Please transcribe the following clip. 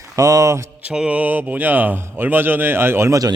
저 뭐냐, 얼마 전에, 아니 얼마 전이.